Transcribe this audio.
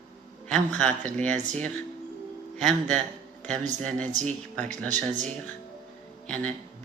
Həm xatırlayacağıq, həm də təmizlənəcəyik, paklaşacağıq. Yəni.